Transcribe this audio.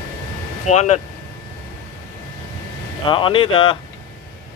400. Only the.